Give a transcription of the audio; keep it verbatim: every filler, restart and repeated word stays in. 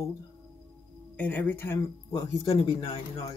And every time, well, he's gonna be nine in August.